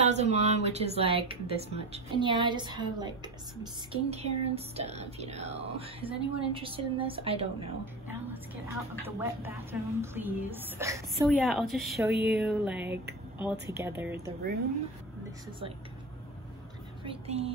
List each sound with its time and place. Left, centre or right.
0.0 s speech: centre
9.0 s a woman's voice: centre
17.0 s speech: centre